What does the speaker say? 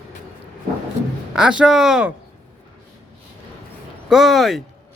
আসো। কই?